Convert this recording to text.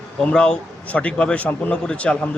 ওমরাও সঠিকভাবে সম্পন্ন করেছি, আলহামদুলিল্লাহ।